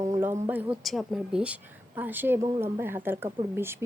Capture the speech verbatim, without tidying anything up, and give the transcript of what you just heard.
লম্বায় হচ্ছে আপনার বিশ, পাশে এবং লম্বায় হাতার কাপড় বিশ।